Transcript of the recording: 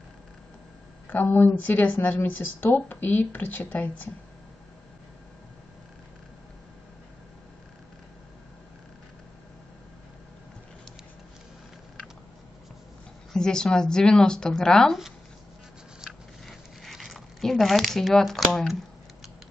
Кому интересно, нажмите стоп и прочитайте. Здесь у нас 90 грамм. И давайте ее откроем.